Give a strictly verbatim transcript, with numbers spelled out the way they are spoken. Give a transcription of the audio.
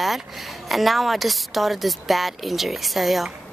And now I just started this bad injury, so yeah.